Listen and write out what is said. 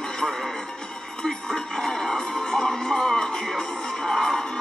Be prepared for the murkiest scam.